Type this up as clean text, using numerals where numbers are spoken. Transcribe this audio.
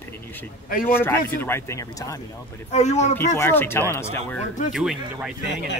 Opinion, you should strive to do the right thing every time, you know. But if people are actually telling us that we're doing the right thing and